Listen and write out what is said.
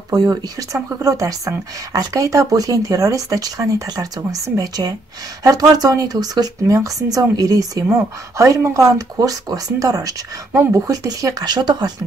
Буюу ихэр цамхаг руу дайрсан Аль-Каида бүлгийн террорист ажиллагааны талаар зөгнөсөн байжээ. 20 дугаар зууны төгсгөлд 1999 юм уу 2000 онд Курск усан дор орж, мөн бүхэл дэлхий гашуудах болно.